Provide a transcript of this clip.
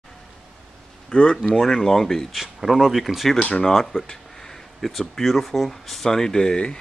Good morning, Long Beach. I don't know if you can see this or not, but it's a beautiful sunny day.